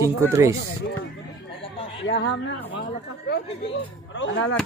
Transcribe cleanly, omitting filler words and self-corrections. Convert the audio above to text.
5-3. Yaham na, wala ka. Alala.